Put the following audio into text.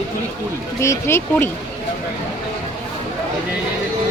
B3 20।